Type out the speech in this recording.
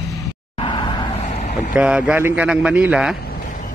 Pagka galing ka ng Manila,